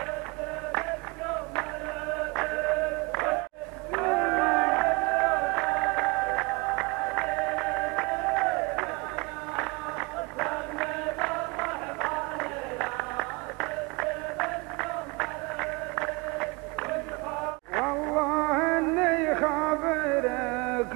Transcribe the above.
والله اني خابرك.